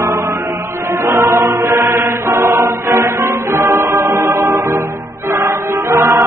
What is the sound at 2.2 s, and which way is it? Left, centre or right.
Music, right.